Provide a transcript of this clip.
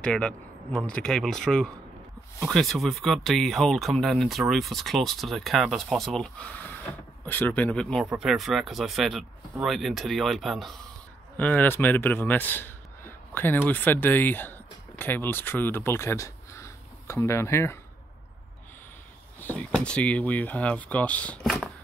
There that runs the cables through. Okay, so we've got the hole come down into the roof as close to the cab as possible. I should have been a bit more prepared for that because I fed it right into the oil pan. That's made a bit of a mess. Okay, now we've fed the cables through the bulkhead. Come down here. So you can see we have got